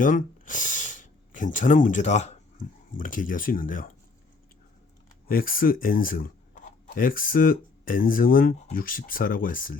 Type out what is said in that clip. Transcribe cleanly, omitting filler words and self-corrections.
괜찮은 문제다. 이렇게 얘기할 수 있는데요. Xn승, xn승은 64라고 했을